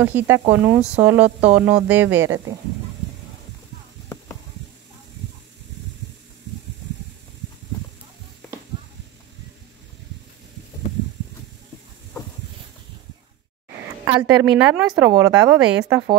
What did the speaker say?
Hojita con un solo tono de verde. Al terminar nuestro bordado de esta forma,